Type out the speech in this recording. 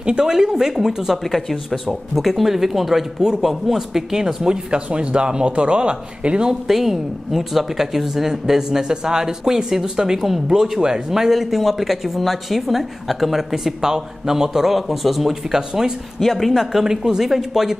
Então ele não vem com muitos aplicativos, pessoal, porque como ele vem com Android puro, com algumas pequenas modificações da Motorola, ele não tem muitos aplicativos desnecessários, conhecidos também como bloatwares, mas ele tem um aplicativo nativo, né? A câmera principal da Motorola com suas modificações, e abrindo a câmera, inclusive, a gente pode